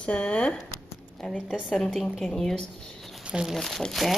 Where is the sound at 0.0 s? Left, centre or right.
Left.